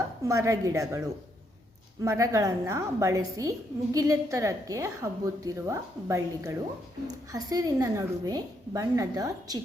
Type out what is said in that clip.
ಮರಗಿಡಗಳು, ಮರಗಳನ್ನು ಬಳಸಿ ಮುಗಿಲೆತ್ತರಕ್ಕೆ ಹಬ್ಬುತ್ತಿರುವ ಬಳ್ಳಿಗಳು, ಹಸಿರಿನ ನಡುವೆ ಬಣ್ಣದ.